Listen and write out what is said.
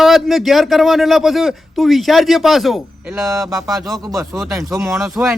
ને ઘેર કરવાનું, એટલે પછી તું વિચારજે પાછો. એટલે બાપા, જો કે 200-300 માણસ હોય.